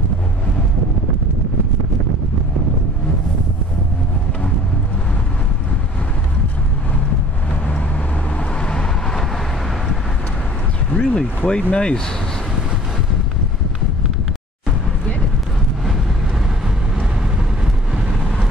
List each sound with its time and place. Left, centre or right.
8.4 s vehicle: left
10.9 s a sound: left
11.1 s speech: left
17.9 s vehicle: centre